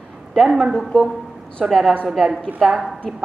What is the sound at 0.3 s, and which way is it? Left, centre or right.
A woman's voice, centre.